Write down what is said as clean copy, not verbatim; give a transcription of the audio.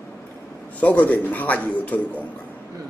所以佢哋唔刻意去推廣㗎。